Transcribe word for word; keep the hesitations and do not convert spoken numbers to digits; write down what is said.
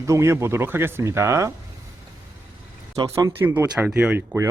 이동해 보도록 하겠습니다. 저 썬팅도 잘 되어 있고요.